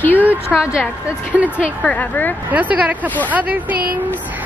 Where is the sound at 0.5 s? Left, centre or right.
Centre.